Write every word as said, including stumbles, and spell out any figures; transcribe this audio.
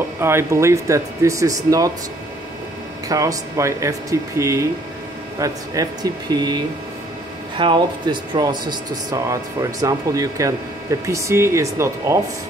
I believe that this is not caused by F T P, but F T P helped this process to start. For example, you can, the P C is not off.